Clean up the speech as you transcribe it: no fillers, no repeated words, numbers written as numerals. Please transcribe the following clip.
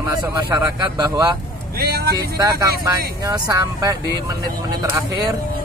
Masuk masyarakat bahwa kita kampanye sampai di menit-menit terakhir.